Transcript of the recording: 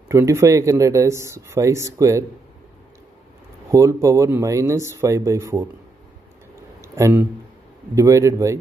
25 I can write as 5 square whole power minus 5 by 4 and divided by.